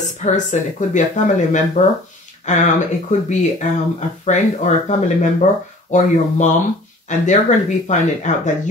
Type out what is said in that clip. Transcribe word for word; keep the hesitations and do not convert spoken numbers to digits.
Person, it could be a family member, um, it could be um, a friend or a family member or your mom, and they're going to be finding out that you.